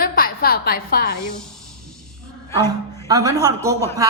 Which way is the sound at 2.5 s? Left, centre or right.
Centre.